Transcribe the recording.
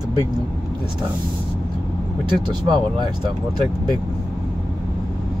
The big one this time. We took the small one last time. We'll take the big one.